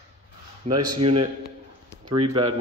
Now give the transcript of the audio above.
Nice unit, 3 bed,